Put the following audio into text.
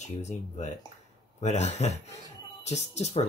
Choosing, but just for